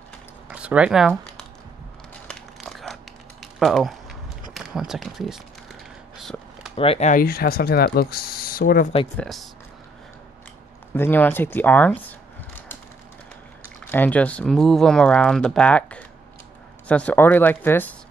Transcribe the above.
So right now, oh God, uh-oh, one second please. So right now you should have something that looks sort of like this. Then you want to take the arms and just move them around the back. Since they're already like this,